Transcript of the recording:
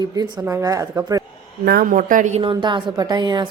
இப்படின்னு சொன்னாங்க. அதுக்கப்புறம் நான் மொட்டை அடிக்கணும்னு தான் ஆசைப்பட்டேன். என்